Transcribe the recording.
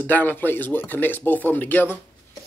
The diamond plate is what connects both of them together.